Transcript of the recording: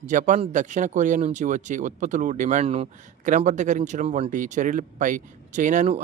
Japan, దక్షిణ Korea నుంచి వచ్చే ఉత్పత్తుల డిమాండ్ను క్రమబద్ధీకరించడం వంటి చర్యలపై చైనాను.